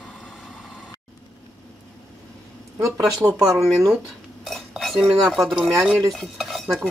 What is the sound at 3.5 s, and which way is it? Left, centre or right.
Cutlery, centre.